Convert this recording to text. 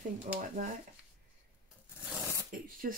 Like that. It's just